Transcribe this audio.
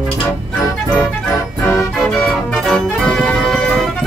(no speech)